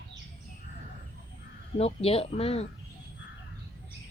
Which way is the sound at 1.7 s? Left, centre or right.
Left.